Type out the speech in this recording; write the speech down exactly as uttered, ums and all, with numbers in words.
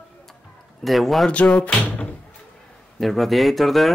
The wardrobe, the radiator there.